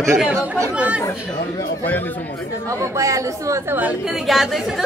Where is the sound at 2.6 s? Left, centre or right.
Right.